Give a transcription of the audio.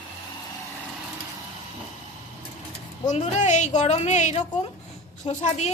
বন্ধুরা, এই গরমে এইরকম শসা দিয়ে।